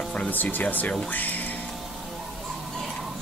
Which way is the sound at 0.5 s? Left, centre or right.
Left.